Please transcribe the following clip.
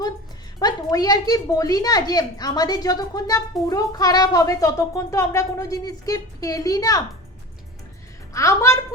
But ওই আর কি বলি না যে আমাদের যতক্ষণ না পুরো খারাপ হবে ততক্ষণ তো আমরা কোনো জিনিসকে ফেলি না। আমার।